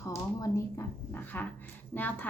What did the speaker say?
ของวันนี้กันนะคะ แนวทาง